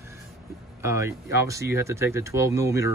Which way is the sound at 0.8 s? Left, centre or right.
Centre.